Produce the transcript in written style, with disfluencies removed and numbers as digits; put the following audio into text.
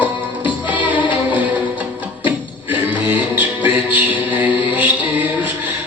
Ümit bekleyiştir.